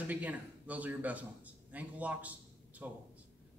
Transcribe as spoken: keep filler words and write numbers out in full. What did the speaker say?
A beginner, those are your best ones. Ankle locks, toe holds.